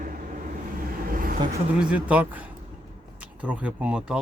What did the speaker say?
Так що, друзі, так. Трохи помотали.